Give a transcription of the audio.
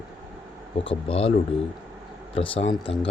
ఒక బాలుడు ప్రశాంతంగా.